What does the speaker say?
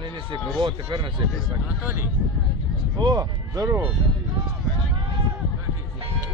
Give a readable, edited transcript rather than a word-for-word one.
Не сипав. О, тепер насипав. Анатолій. О, здорово.